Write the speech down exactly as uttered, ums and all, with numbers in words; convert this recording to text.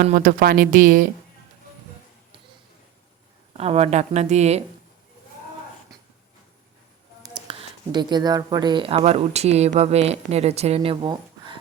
মতো পানি দিয়ে আবার ঢাকনা দিয়ে ডেকে দেওয়ার পরে আবার উঠিয়ে এভাবে নেড়ে ছেড়ে নেব।